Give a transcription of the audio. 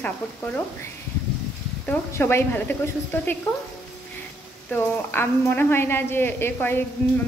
Support করো। তো সবাই ভালো থেকো, সুস্থ থেকো। তো আমি মনে হয় না যে এ কয়েক।